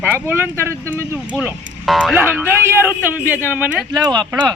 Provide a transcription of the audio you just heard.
ભાવ બોલો ને તરત તમે જો બોલો. એટલે સમજો યાર, હું તમે બે જણા મને. એટલે વાપરો.